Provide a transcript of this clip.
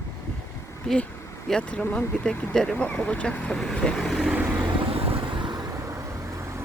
Bir yatırımın bir de gideri olacak tabii ki.